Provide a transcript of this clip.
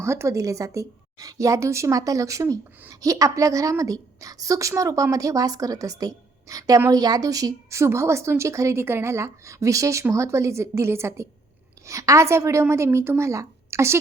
महत्त्व दिले जाते. या दिवशी माता लक्ष्मी ही आपल्या घरामध्ये सूक्ष्म रूपामध्ये वास करत असते. त्यामुळे या दिवशी शुभ वस्तूंची खरेदी करण्याला विशेष महत्त्व दिले जाते. आज या व्हिडिओमध्ये मी तुम्हाला अशी